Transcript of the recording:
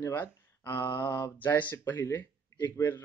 धन्यवाद। जाए से पहिले एक बेर।